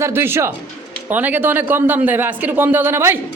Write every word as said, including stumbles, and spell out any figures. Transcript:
দুইশো। অনেকে তো অনেক কম দাম দেবে, আজকে একটু কম দেওয়া যায় না ভাই?